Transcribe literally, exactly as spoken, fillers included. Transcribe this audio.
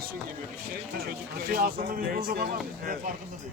Gibi bir şey. Şey aslında biz bulduk ama biz de farkında değil.